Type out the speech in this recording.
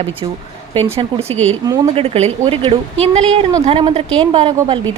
പ്രഖ്യാപിച്ചു. പെൻഷൻ കുടിശ്ശികയിൽ 3 ഗഡുക്കളിൽ ഒരു ഗഡു ഇന്നലെയായിരുന്നു ധനമന്ത്രി KN Balagopal.